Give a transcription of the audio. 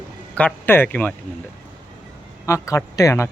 കട്ടയാക്കി മാറ്റുന്നുണ്ട്. ആ കട്ടയാണ് ആ.